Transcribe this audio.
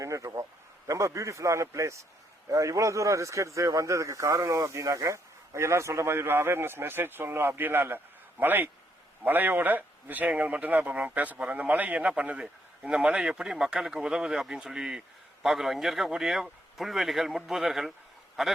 நின்றுட்டு இருக்கோம். ரொம்ப பியூட்டிஃபுல்லான பிளேஸ். இவ்வளவு தூரம் ரிஸ்க் எடுத்து வந்ததுக்கு காரணம் அப்படின்னாக்க, எல்லாரும் சொல்ற மாதிரி ஒரு அவேர்னஸ் மெசேஜ் சொல்லணும் அப்படின்லாம் இல்லை. மலையோட விஷயங்கள் மட்டும்தான் இப்போ நம்ம பேச போறோம். இந்த மலை என்ன பண்ணுது, இந்த மலை எப்படி மக்களுக்கு உதவுது அப்படின்னு சொல்லி பார்க்குறோம். இங்க இருக்கக்கூடிய புல்வெளிகள், முட்புதர்கள், அடர்.